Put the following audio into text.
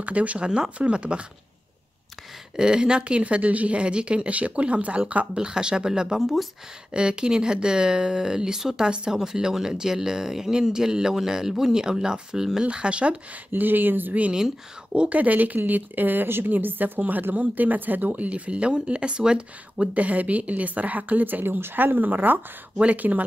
نقضيو شغلنا في المطبخ. هنا كاين في هذه الجهة هذه كاين أشياء كلها متعلقه بالخشب ولا bambous. كاينين هاد les sous-tasses هما في اللون ديال يعني ديال اللون البني اولا من الخشب اللي جايين زوينين. وكذلك اللي عجبني بزاف هما هاد المنظمات هادو اللي في اللون الأسود والذهبي، اللي صراحة قلبت عليهم شحال من مرة ولكن ما.